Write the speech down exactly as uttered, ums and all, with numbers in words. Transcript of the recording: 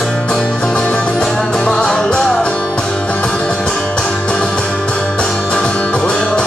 And my love will.